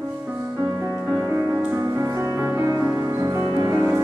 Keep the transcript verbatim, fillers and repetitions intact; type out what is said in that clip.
(no speech)